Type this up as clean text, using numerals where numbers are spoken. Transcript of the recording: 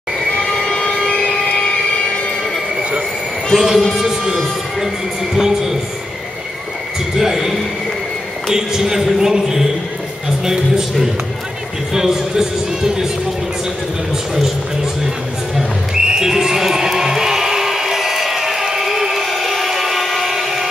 Brothers and sisters, friends and supporters, today, each and every one of you has made history because this is the biggest public sector demonstration ever seen in this town. Give yourselves a hand.